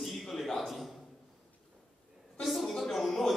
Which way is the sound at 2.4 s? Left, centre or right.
Centre.